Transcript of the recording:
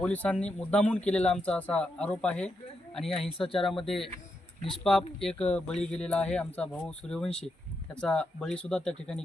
पोलिसांनी मुद्दामून केलेला आमचा असा आरोप आहे आणि या हिंसाचारामध्ये निष्पाप एक बळी गेलेला आहे. आमचा भाऊ सूर्यवंशी, त्याचा बळीसुद्धा त्या ठिकाणी.